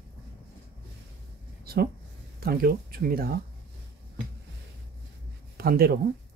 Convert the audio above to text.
그래서 당겨줍니다. 반대로.